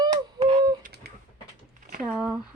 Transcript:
So,